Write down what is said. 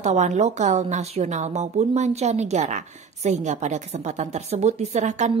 Wisatawan lokal, nasional maupun mancanegara, sehingga pada kesempatan tersebut diserahkan.